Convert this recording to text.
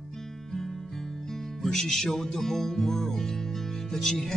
Where she showed the whole world that she had.